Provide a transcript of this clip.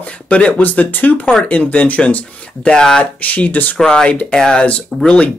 But it was the two-part inventions that she described as really